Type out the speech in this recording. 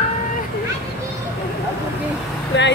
Bye.